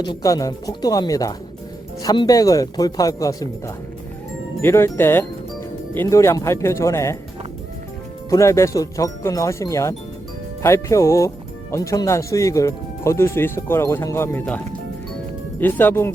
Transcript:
주가는 폭등합니다. 300을 돌파할 것 같습니다. 이럴 때 인도량 발표 전에 분할 매수 접근하시면 발표 후 엄청난 수익을 거둘 수 있을 거라고 생각합니다. 1, 4분기.